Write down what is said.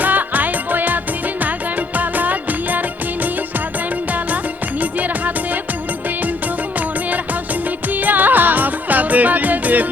আয় বয়াতির নাগাইম পালা, দিয়ার কিনি সাজাইম ডালা, নিজের হাতে কুরদিম তোক মনের হাউস মিটিয়া। আচ্ছা, দেখিম।